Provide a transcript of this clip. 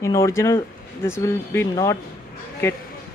In original this will be not get.